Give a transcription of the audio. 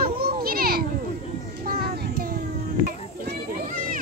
綺麗。